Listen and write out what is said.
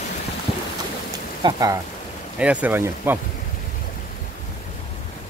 Ella se bañó. Vamos.